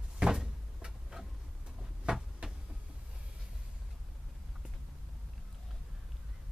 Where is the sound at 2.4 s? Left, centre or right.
Right.